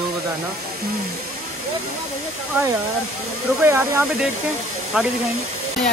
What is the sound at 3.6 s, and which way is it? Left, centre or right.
Speech, centre.